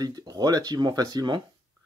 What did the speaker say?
relativement facilement.